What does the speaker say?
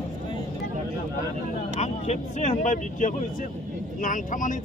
आं खेबसे होनबाय बिखियाखौ एसे नांथाबनानै।